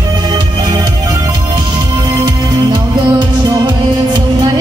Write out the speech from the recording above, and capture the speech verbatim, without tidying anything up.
Now the joy is.